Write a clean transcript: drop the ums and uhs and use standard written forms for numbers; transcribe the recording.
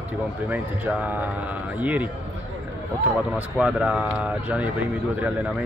I complimenti già ieri. Ho trovato una squadra già nei primi 2 o 3 allenamenti.